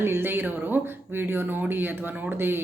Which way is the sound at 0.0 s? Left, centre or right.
Right.